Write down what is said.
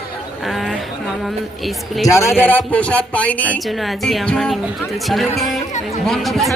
আর মামাম এই স্কুলে যারা যারা প্রসাদ পায়নি তার জন্য আজকে আমরা নিমন্ত্রিত ছিলাম, ওই জন্য এসেছি।